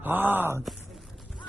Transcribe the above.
Ah.